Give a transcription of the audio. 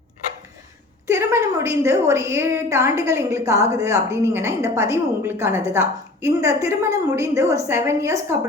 திருமணம் முடிந்து ஒரு 7-8 ஆண்டுகள் எங்களுக்கு ஆகுது அப்படின்னீங்கன்னா இந்த பதிவு உங்களுக்கானது தான். இந்த திருமணம் முடிந்து ஒரு 7 இயர்ஸ்க்கு அப்புறம்.